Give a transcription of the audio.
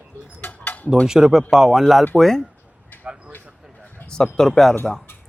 200 रुपये पाव. आणि लाल पोहे 70 रुपये अर्धा.